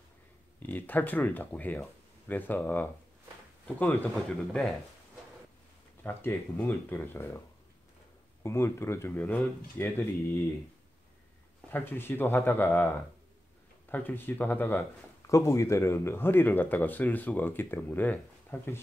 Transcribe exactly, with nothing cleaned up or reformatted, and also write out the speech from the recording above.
이 탈출을 자꾸 해요. 그래서 뚜껑을 덮어주는데 작게 구멍을 뚫어줘요. 구멍을 뚫어주면은 얘들이 탈출 시도하다가 탈출 시도하다가 거북이들은 허리를 갖다가 쓸 수가 없기 때문에 탈출.